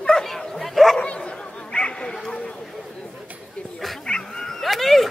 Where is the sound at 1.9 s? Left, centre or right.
Centre.